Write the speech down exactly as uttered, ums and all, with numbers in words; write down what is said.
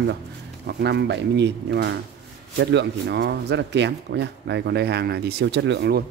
Rồi, hoặc năm bảy mươi nghìn, nhưng mà chất lượng thì nó rất là kém các bác nhá. Đây, còn đây hàng này thì siêu chất lượng luôn.